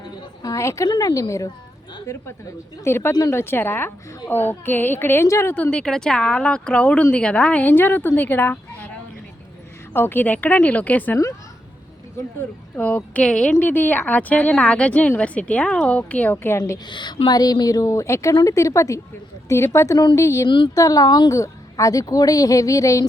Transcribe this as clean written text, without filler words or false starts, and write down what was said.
ఎక్కడ నుండి మీరు? తిరుపతి నుండి వచ్చారా? ఓకే. ఇక్కడ ఏం జరుగుతుంది? ఇక్కడ చాలా క్రౌడ్ ఉంది కదా, ఏం జరుగుతుంది ఇక్కడ? ఓకే, ఇది ఎక్కడండి లొకేషన్? గుంటూరు. ఓకే, ఏంటి ఇది ఆచార్య నాగార్జున యూనివర్సిటీయా? ఓకే ఓకే అండి. మరి మీరు ఎక్కడ నుండి? తిరుపతి. తిరుపతి నుండి ఇంత లాంగ్, అది కూడా ఈ హెవీ రెయిన్.